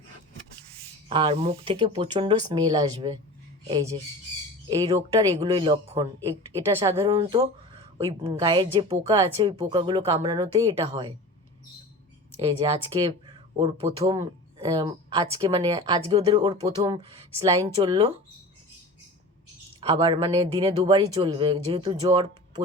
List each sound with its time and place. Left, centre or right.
1.0 s speech: centre
12.4 s speech: centre
19.8 s speech: centre